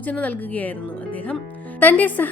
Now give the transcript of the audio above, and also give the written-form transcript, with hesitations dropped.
നൽകുകയായിരുന്നു അദ്ദേഹം. തന്റെ.